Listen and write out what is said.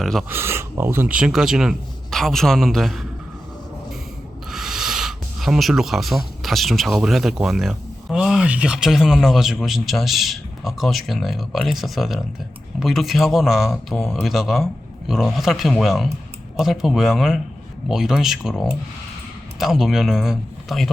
그래서 우선 지금까지는 다 붙여놨는데 사무실로 가서 다시 좀 작업을 해야 될 것 같네요. 아, 이게 갑자기 생각나가지고 진짜 씨, 아까워 죽겠네. 이거 빨리 했었어야 되는데. 뭐 이렇게 하거나 또 여기다가 이런 화살표 모양을 뭐 이런 식으로 딱 놓으면은 딱 이런.